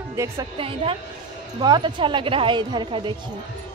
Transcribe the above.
देख सकते हैं इधर बहुत अच्छा लग रहा है इधर का, देखिए।